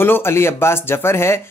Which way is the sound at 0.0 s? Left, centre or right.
Left.